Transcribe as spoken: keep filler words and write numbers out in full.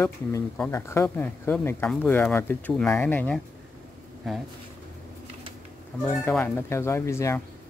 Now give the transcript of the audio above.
Khớp thì mình có cả khớp này, khớp này cắm vừa vào cái trụ lái này nhé. Đấy. Cảm ơn các bạn đã theo dõi video.